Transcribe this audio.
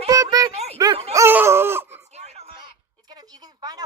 Oh! It's gonna, you can find out.